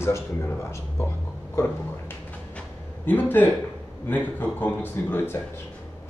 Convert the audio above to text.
Zašto mi je ona važna? Polako, korak po korak. Imate nekakav kompleksni broj c.